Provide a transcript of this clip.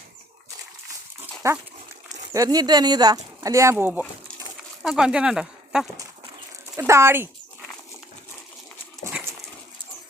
താ എറിഞ്ഞിട്ട് എനിക്ക് താ, അല്ലെ ഞാൻ പോകുമ്പോ. ആ കൊഞ്ചനുണ്ടോ? താ താടി.